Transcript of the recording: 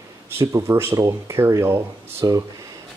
Super versatile carry-all. So.